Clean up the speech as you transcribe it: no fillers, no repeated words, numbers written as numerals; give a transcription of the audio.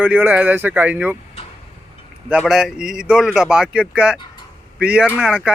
ജോലികൾ ഏകദേശം കഴിഞ്ഞു. ഇതവിടെ ഇതുള്ളൂ കേട്ടോ. ബാക്കിയൊക്കെ പിയറിന് കണക്കാ.